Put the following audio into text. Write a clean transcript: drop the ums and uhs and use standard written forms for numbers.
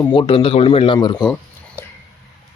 Motor எந்த கம்ப்ளைண்ட்டுமே இல்லாமல் இருக்கும்.